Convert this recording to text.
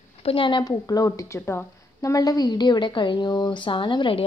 അപ്പോൾ ഞാൻ ആ പൂക്കൾ ഒട്ടിച്ചു കേട്ടോ. നമ്മളുടെ വീഡിയോ ഇവിടെ കഴിഞ്ഞു. സാധനം റെഡി.